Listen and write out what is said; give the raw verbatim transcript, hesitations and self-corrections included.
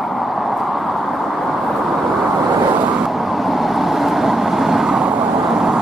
(no speech)